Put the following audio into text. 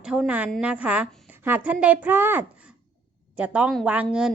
เท่านั้นนะคะ หากท่านใดพลาด จะต้องวางเงิน